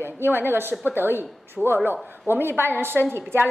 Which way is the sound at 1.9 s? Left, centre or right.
Right.